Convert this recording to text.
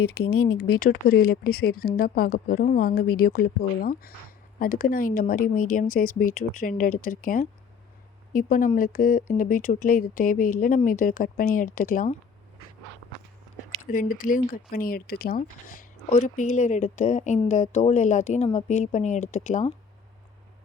இருக்கீங்க? இன்றைக்கி பீட்ரூட் பொரியல் எப்படி செய்கிறதுன்னு தான் பார்க்க போகிறோம். வாங்க வீடியோக்குள்ளே போகலாம். அதுக்கு நான் இந்த மாதிரி medium size beetroot 2 எடுத்திருக்கேன். இப்போ நம்மளுக்கு இந்த பீட்ரூட்டில் இது தேவையில்லை, நம்ம இதை கட் பண்ணி எடுத்துக்கலாம். ரெண்டுத்துலேயும் கட் பண்ணி எடுத்துக்கலாம். ஒரு பீலர் எடுத்து இந்த தோல் எல்லாத்தையும் நம்ம பீல் பண்ணி எடுத்துக்கலாம்.